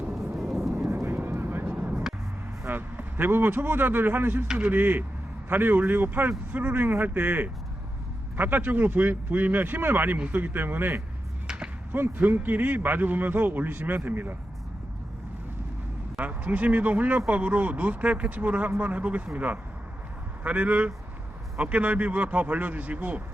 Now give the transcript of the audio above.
자, 대부분 초보자들 하는 실수들이 다리 올리고 팔 throwing을 할 때 바깥쪽으로 보이면 힘을 많이 못 쓰기 때문에 손 등끼리 마주 보면서 올리시면 됩니다. 자, 중심 이동 훈련법으로 no step 캐치볼을 한번 해보겠습니다. 다리를 어깨 넓이보다 더 벌려주시고.